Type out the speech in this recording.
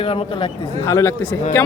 মতো লাগতেছে। ভালো লাগতেছে। কেমন?